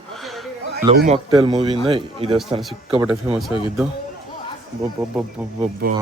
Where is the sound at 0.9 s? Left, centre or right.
Right.